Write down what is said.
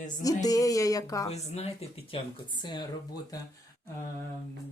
Ідея яка? Ви знаєте, Тетянко, це робота.